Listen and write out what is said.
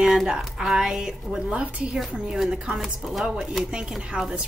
And I would love to hear from you in the comments below what you think and how this